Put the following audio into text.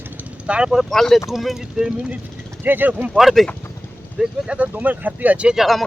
তারপরে পারলে 2 minute 1.5 minute যে যেরকম পারবে। দেখবে যাদের দমের ঘাটতি আছে, যারা।